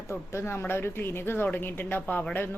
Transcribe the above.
തൊട്ട് നമ്മുടെ ഒരു ക്ലിനിക്ക് തുടങ്ങിയിട്ടുണ്ട്. അപ്പോൾ അവിടെ ഒന്ന്